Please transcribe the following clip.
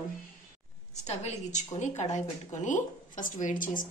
Stove వెలిగించుకొని కడాయి పెట్టుకొని first వేడి చేసుకు.